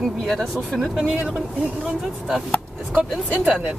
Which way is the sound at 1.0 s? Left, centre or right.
Centre.